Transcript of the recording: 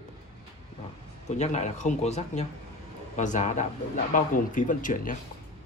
Đó. Tôi nhắc lại là không có rắc nhá. Và giá đã bao gồm phí vận chuyển nhá.